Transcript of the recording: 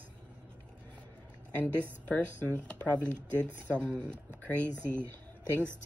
And this person probably did some crazy things to